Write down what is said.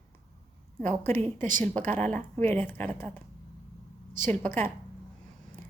गावकरी त्या शिल्पकाराला वेड्यात काढतात. शिल्पकार.